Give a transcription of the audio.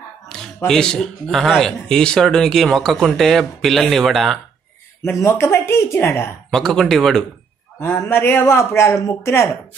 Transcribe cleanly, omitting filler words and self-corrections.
ఈశ్వరుడికి మొక్కకుంటే పిల్లల్ని ఇవ్వడా? మరి మొక్క పెట్టి ఇచ్చినాడా? మొక్కకుంటే ఇవ్వడు. మరి ఏమో అప్పుడు వాళ్ళు మొక్కినారు.